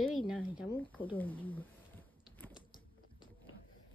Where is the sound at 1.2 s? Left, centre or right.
Centre.